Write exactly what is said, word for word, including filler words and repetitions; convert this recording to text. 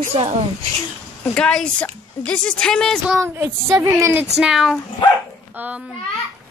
So, guys, this is ten minutes long. It's seven minutes now. Um.